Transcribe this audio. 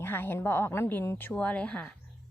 ค่ะ เห็นบ่ออกน้ำดินชัวร์เลยค่ะ